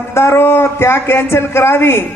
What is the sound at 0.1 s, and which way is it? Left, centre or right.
Speech, left.